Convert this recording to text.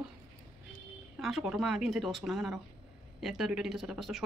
Aswk kotorma bini thai 10 guna aro. Ekta, duita, tinta, charta, pasta,